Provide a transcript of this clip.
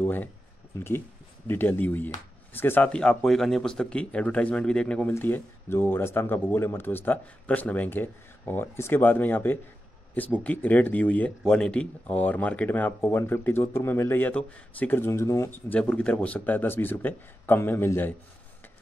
जो है उनकी डिटेल दी हुई है। इसके साथ ही आपको एक अन्य पुस्तक की एडवर्टाइजमेंट भी देखने को मिलती है जो राजस्थान का भूगोल एवं अर्थव्यवस्था प्रश्न बैंक है। और इसके बाद में यहाँ पे इस बुक की रेट दी हुई है 180 और मार्केट में आपको 150 जोधपुर में मिल रही है, तो सीकर झुंझुनू जयपुर की तरफ हो सकता है 10-20 रुपये कम में मिल जाए।